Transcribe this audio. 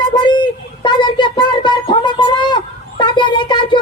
করি তাদেরকে বারবার ক্ষমা করা, তাদের এই কার্য।